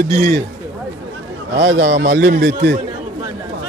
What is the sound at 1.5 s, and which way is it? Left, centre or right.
A man's voice, right.